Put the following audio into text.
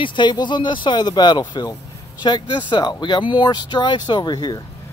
These tables on this side of the battlefield. Check this out. We got more Stryfes over here.